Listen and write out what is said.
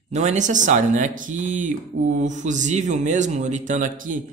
Não é necessário, né? Aqui o fusível mesmo, ele estando aqui,